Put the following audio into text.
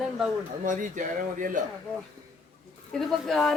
ഉണ്ടാവുള്ളൂ. അത് മതി, ചേര മതിയല്ലോ. അപ്പോൾ ഇതിപ്പോ.